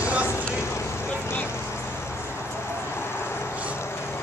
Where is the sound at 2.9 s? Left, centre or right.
Left.